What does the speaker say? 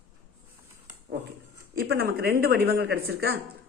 Okay, இப்போ நமக்கு ரெண்டு வடிவங்கள் கிடைச்சிருக்கா?